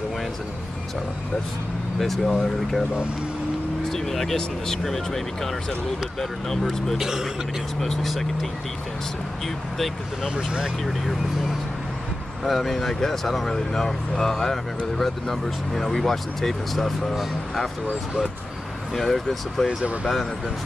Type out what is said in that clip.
The wins, and so that's basically all I really care about. Steven, I guess in the scrimmage, maybe Connor's had a little bit better numbers, but going against mostly second-team defense. Do you think that the numbers are accurate to your performance? I mean, I guess. I don't really know. I haven't really read the numbers. You know, we watched the tape and stuff afterwards, but, you know, there's been some plays that were bad and there's been